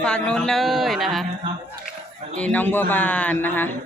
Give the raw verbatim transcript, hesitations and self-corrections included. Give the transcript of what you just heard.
ฝั่งนู้นเลยนะคะ นี่น้องบัวบานนะคะ